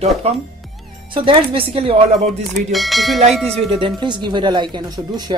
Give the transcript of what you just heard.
.com. So that's basically all about this video. If you like this video, then please give it a like and also do share.